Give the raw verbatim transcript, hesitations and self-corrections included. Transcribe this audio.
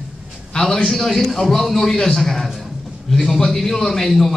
A la majoria de la gent el blau no li desagrada. És a dir, com pot dir, a mi el vermell no.